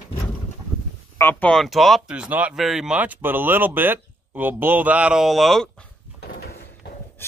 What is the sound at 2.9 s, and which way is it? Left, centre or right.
Speech, centre.